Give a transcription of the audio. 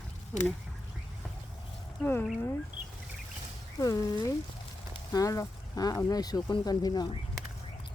พู้นน่ะ เฮ้ย เฮ้ย หาเอาหน่วยสุกมันก่อนพี่น้อง